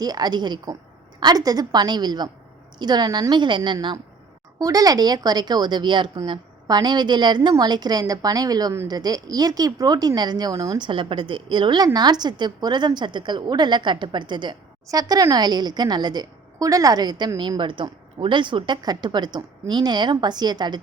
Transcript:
அதிகரிக்கும். அடுத்தது பனை வில்வம். இதோட நன்மைகள் என்னென்னா உடல் எடையை குறைக்க உதவியாக இருக்குங்க. பனை விதையிலேருந்து முளைக்கிற இந்த பனை வில்வம்ன்றது இயற்கை புரோட்டீன் நிறைஞ்ச உணவுன்னு சொல்லப்படுது. இதில் உள்ள நார்ச்சத்து, புரதம் சத்துக்கள் உடலை கட்டுப்படுத்துது. சர்க்கரை நோயாளிகளுக்கு நல்லது. குடல் ஆரோக்கியத்தை மேம்படுத்தும். உடல் சூட்டை கட்டுப்படுத்தும். நீண்ட நேரம் பசியை தடுத்து.